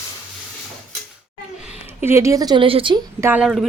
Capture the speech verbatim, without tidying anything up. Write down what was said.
Ready হতে চলে এসেছি, ডাল আর।